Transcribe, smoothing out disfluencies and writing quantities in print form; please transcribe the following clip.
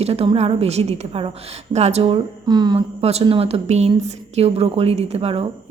তোমরা আরও বেশি দিতে পারো। গাজর, পছন্দ মতো বিনস, কেউ ব্রোকলি দিতে পারো।